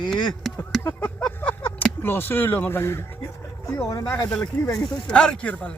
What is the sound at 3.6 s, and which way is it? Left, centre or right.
Speech, left.